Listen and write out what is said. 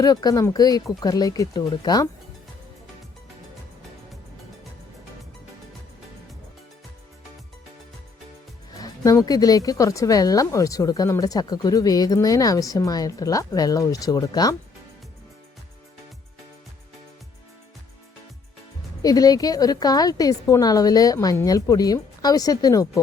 ഒക്കെ നമുക്ക് ഈ കുക്കറിലേക്ക് ഇട്ട് കൊടുക്കാം. നമുക്കിതിലേക്ക് കുറച്ച് വെള്ളം ഒഴിച്ചു കൊടുക്കാം. നമ്മുടെ ചക്കക്കുരു വേകുന്നതിനാവശ്യമായിട്ടുള്ള വെള്ളം ഒഴിച്ചു കൊടുക്കാം. ഇതിലേക്ക് ഒരു 1/4 ടീസ്പൂൺ അളവിൽ മഞ്ഞൾപ്പൊടിയും ആവശ്യത്തിന് ഉപ്പും.